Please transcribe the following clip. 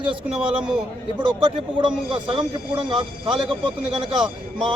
చేసుకునే వాళ్ళము. ఇప్పుడు ఒక్క ట్రిప్ కూడా సగం ట్రిప్ కూడా కాలేకపోతుంది కనుక మా.